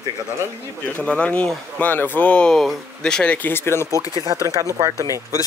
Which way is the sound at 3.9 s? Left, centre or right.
Left.